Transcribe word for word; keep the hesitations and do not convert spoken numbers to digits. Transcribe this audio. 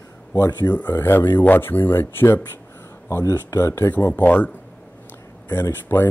Watch you, uh, having you watch me make chips. I'll just uh, take them apart and explain.